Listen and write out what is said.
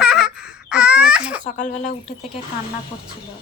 পড়তে বসে না, সকালবেলা উঠে থেকে কান্না করছিল।